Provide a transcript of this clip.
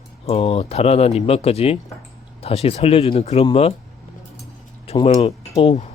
달아난 입맛까지 다시 살려주는 그런 맛? 정말 어우.